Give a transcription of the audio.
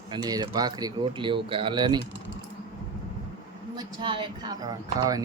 અને ભાખરી, રોટલી એવું કઈ હાલે નહીં. મજા આવે ખાવાની. ખાવાની.